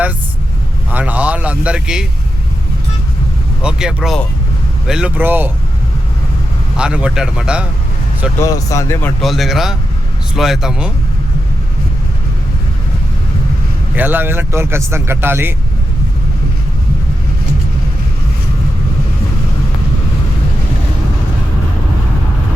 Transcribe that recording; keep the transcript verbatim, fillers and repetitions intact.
And all అందరికీ. Okay bro, వెళ్ళు bro, horn కొట్టాడనమాట. So toll వస్తుంది, మనం టోల్ దగ్గర స్లో అవుతాము. ఎలా వెళ్ళినా టోల్ ఖచ్చితంగా కట్టాలి.